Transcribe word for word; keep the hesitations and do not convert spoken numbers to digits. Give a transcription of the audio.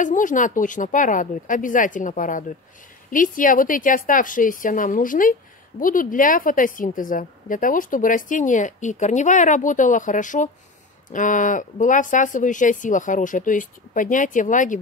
Возможно, а точно порадует, обязательно порадует. Листья вот эти оставшиеся нам нужны, будут для фотосинтеза, для того, чтобы растение и корневая работала хорошо, была всасывающая сила хорошая, то есть поднятие влаги.